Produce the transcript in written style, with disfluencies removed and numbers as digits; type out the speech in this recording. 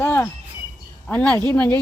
ก็ อันไหนที่มัน